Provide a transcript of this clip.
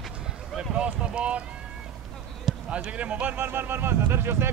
Preprosto, Bor. A že gremo ven, ven, ven, ven, ven, zadrži vse.